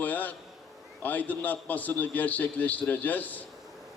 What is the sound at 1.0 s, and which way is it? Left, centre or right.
A man's voice, left.